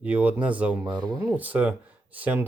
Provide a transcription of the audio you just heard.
І одне завмерло. Ну, це 7.